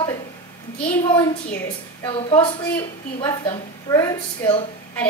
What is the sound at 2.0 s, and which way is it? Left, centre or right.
A woman's voice, left.